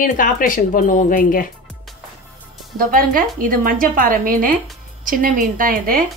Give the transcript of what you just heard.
மீனுக்கு ஆப்ரேஷன் பண்ணுவோங்க இங்கே. இதோ பாருங்க, இது மஞ்சப்பாறை மீன், சின்ன மீன் தான் இது.